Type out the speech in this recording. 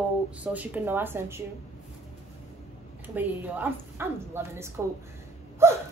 So she can know I sent you. But yeah, yo, I'm loving this coat.